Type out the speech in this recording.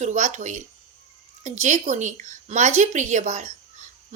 सुरुवात होईल. जे कोणी माझे प्रिय बाळ.